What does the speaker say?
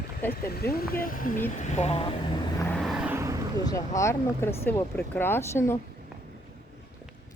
Das ist der Bürger mit Park. Дуже гарно, красиво прикрашено.